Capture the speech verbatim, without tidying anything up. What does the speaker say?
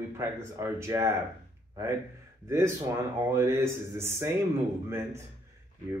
We practice our jab, right? This one, all it is is the same movement. You